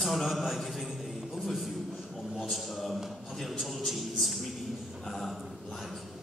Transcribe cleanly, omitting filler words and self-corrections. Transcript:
Start out by giving an overview on what polyontology is really like.